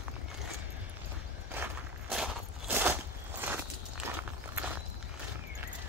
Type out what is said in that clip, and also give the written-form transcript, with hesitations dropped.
(no speech)